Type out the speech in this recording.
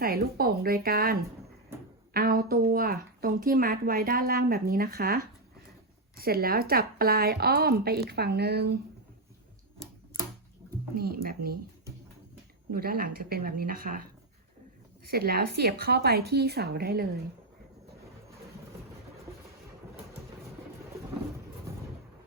ใส่ลูกโป่งโดยการ เอาตัวตรงที่มัดไว้ด้านล่างแบบนี้นะคะ เสร็จแล้วจับปลายอ้อมไปอีกฝั่งหนึ่ง นี่แบบนี้ ดูด้านหลังจะเป็นแบบนี้นะคะ เสร็จแล้วเสียบเข้าไปที่เสาได้เลย